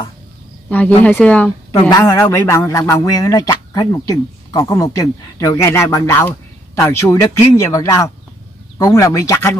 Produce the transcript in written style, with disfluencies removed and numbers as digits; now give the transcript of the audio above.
À, vậy hồi xưa không? Tôn Đản hồi đó bị bằng thằng Bằng Nguyên nó chặt hết một chân, còn có một chân. Rồi ngày nay bằng đạo tờ xuôi đất kiến về bằng đao cũng là bị chặt hết.